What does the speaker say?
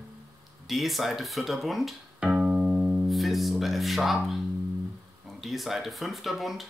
D-Saite vierter Bund, Fis oder F-Sharp und D-Saite fünfter Bund.